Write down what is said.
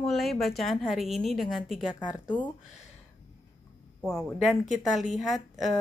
Mulai bacaan hari ini dengan tiga kartu. Wow, dan kita lihat